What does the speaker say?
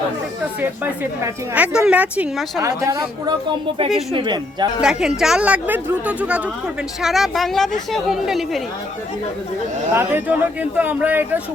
প্রত্যেকটা set by set matching আছে। একদম ম্যাচিং, মাশাআল্লাহ। আর যারা দেখেন পুরো কম্বো প্যাকেজ নেবেন, দেখেন, যার লাগবে দ্রুত যোগাযোগ করবেন, সারা বাংলাদেশে হোম ডেলিভারি। তাদের জন্য কিন্তু আমরা এটা।